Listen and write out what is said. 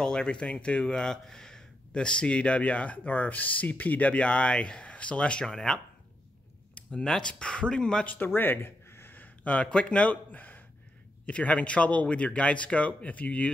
Everything through the CW or CPWI Celestron app. And that's pretty much the rig. Quick note, if you're having trouble with your guide scope, if you